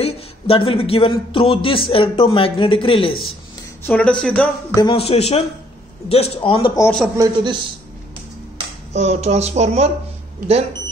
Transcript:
That will be given through this electromagnetic relays. So let us see the demonstration. Just on the power supply to this transformer, then.